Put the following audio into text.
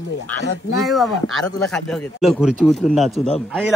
नाही बाबा. अरे तुला खाद्य घेतो. खुर्ची उचलून नाचू दा.